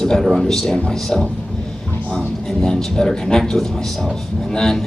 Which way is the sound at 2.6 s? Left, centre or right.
Centre.